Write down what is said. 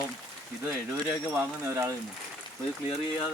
ഇത് 70 രൂപയ്ക്ക് വാങ്ങുന്ന ഒരാളിൽ നിന്ന് അപ്പോൾ ഇത് ക്ലിയർ ചെയ്യാതെ.